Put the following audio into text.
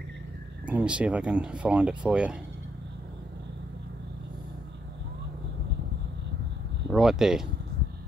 Let me see if I can find it for you. Right there.